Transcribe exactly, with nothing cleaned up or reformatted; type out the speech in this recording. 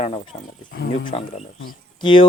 আমরা দিচ্ছি নিয়োগ সংগ্রামের কেউ।